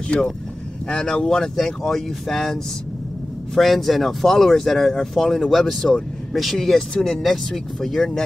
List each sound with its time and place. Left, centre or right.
0.1 s speech: left
0.8 s speech: centre